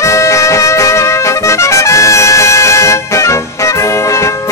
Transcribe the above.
(no speech)